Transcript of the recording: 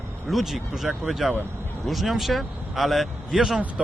Ludzi, którzy, jak powiedziałem, różnią się, ale wierzą w to,